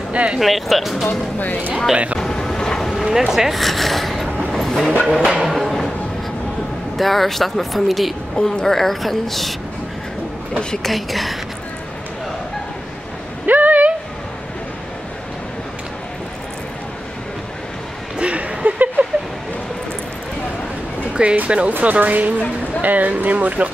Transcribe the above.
90. Net weg. Daar staat mijn familie onder ergens. Even kijken. Doei! Oké, ik ben overal doorheen. En nu moet ik nog